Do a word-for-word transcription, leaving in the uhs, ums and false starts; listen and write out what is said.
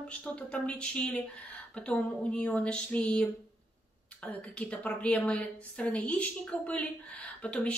Что-то там лечили. Потом у нее нашли какие-то проблемы со стороны яичников были. Потом еще